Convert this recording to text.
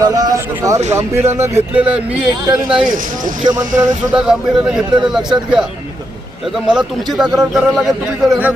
मला फार गांभीर्यानं घेतलेलं आहे. मी एकट्याने नाही, मुख्यमंत्र्यांनी सुद्धा गांभीर्याने घेतलेलं आहे, लक्षात घ्या. त्याचं मला तुमची तक्रार करायला लागेल तुम्ही जर यांना.